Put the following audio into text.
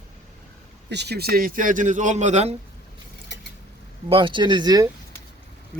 Hiç kimseye ihtiyacınız olmadan bahçenizi.